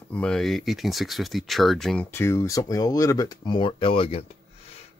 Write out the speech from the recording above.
My 18650 charging to something a little bit more elegant.